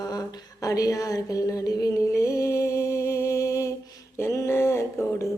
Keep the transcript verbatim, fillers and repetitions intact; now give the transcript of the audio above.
அடியார்கள் நடுவினிலே என்ன கொடு.